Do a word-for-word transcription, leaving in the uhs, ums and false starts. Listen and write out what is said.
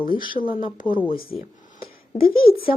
Залишила на порозі. Дивіться.